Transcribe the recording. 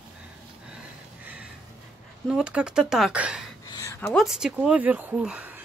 Ну вот как-то так. А вот стекло вверху.